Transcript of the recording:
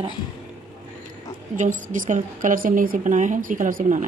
जो जिस कलर से हमने इसे बनाया है उसी कलर से बनाना है।